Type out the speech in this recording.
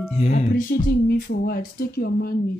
Yeah. Appreciating me for what? Take your money.